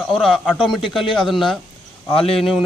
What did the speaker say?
ಅವರು ಆಟೋಮೆಟಿಕಲಿ ಅದನ್ನು ಅಲ್ಲಿ ನೀವು.